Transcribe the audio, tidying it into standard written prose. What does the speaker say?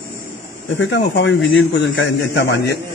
Efektivman, mo fam inn vini, nou koz enn ta manier.